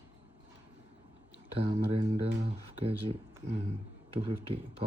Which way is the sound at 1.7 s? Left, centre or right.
Centre.